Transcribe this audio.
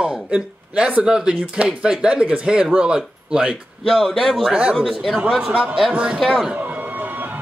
And that's another thing you can't fake. That nigga's head real like. Yo, that was the rudest interruption I've ever encountered.